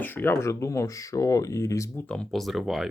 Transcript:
Що я вже думав, що і різьбу там позриваю.